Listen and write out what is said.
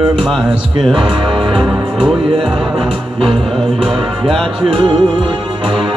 My skin. Oh yeah, yeah, yeah, got you.